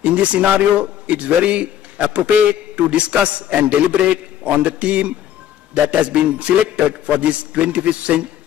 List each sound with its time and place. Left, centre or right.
0.0 s a man's voice: right